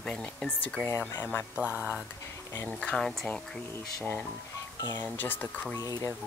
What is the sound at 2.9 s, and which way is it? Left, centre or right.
Speech, centre.